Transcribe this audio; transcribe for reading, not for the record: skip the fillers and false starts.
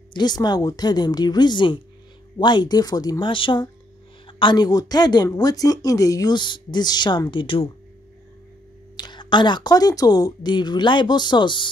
This man go tell them the reason why e dey for the mansion, and e go tell them wetin e dey use this charm dey do. And according to the reliable source.